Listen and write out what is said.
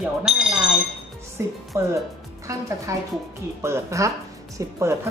ยวหน้าลาย 10 เปิด ท่านจะทายถูกกี่เปิดนะครับ 10 เปิดท่าน